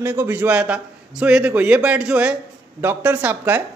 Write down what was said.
को भिजवाया था। सो ये देखो, ये बैट जो है डॉक्टर साहब का है।